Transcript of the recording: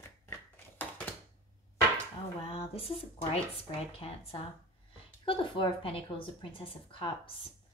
Oh, wow. This is a great spread, Cancer. You've got the Four of Pentacles, the Princess of Cups.